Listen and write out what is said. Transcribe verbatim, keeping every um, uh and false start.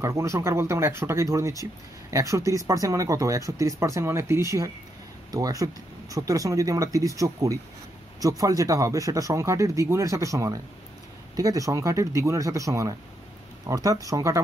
কোনো সংখ্যার বলতে আমরা একশোটাকেই ধরে নিচ্ছি। একশো তিরিশ পার্সেন্ট মানে কত হয়? একশো তিরিশ পার্সেন্ট মানে তিরিশই হয়। তো একশো সত্তরের সঙ্গে যদি আমরা তিরিশ যোগ করি, যোগফল যেটা হবে সেটা সংখ্যাটির দ্বিগুণের সাথে সমান হয়, ঠিক আছে? সংখ্যাটির দ্বিগুণের সাথে সমান হয়, অর্থাৎ সংখ্যাটা।